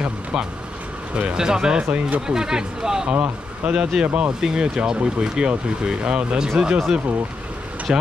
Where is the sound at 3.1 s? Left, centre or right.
Right.